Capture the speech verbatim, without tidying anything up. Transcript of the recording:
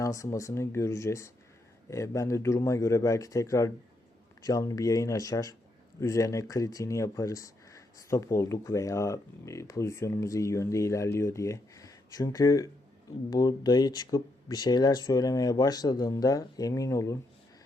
Yansımasını göreceğiz. E, ben de duruma göre belki tekrar canlı bir yayın açar. Üzerine kritiğini yaparız. Stop olduk veya pozisyonumuz iyi yönde ilerliyor diye. Çünkü bu dayı çıkıp bir şeyler söylemeye başladığında emin olun.